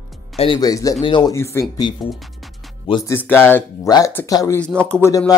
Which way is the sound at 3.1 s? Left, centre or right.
Centre.